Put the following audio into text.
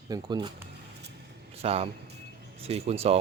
1 คูณ 3 4 คูณ 2